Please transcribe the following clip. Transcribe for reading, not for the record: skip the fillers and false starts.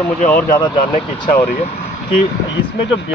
मुझे और ज़्यादा जानने की इच्छा हो रही है कि इसमें जो।